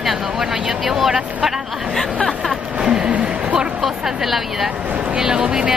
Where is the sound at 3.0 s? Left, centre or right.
Right.